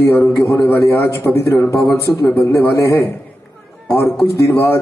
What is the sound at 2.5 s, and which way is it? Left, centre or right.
Speech, left.